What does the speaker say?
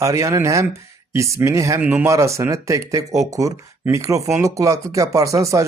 Arayanın hem ismini hem numarasını tek tek okur. Mikrofonlu kulaklık yaparsanız sadece